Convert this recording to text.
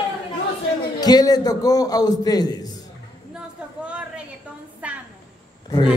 ¿Qué le tocó a ustedes? Nos tocó reggaetón sano.